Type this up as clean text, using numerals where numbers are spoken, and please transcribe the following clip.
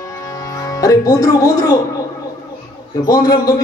अरे बोंदरो, बोंदरो। के बोंदरो।